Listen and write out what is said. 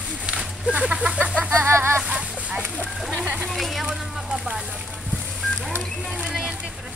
Kaya ako ng mapabalot. Ito na yan, Tipre.